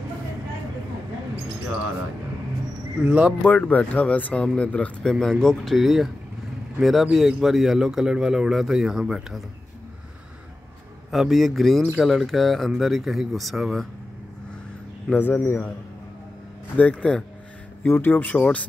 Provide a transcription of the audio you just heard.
यार आ जा। Love bird बैठा हुआ है सामने दरख्त पे, मैंगो ट्री है। मेरा भी एक बार येलो कलर वाला उड़ा था, यहाँ बैठा था। अब ये ग्रीन कलर का है, अंदर ही कहीं घुसा हुआ है, नज़र नहीं आ रहा। देखते हैं यूट्यूब शॉर्ट्स।